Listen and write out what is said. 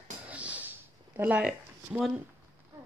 They're like one.